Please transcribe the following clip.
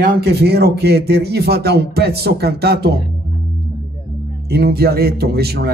È anche vero che deriva da un pezzo cantato in un dialetto, invece non è.